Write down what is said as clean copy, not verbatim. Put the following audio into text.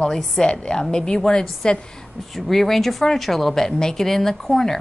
Sit. Maybe you want to just rearrange your furniture a little bit, make it in the corner.